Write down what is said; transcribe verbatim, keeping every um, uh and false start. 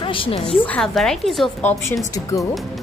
Fresheners. You have varieties of options to go.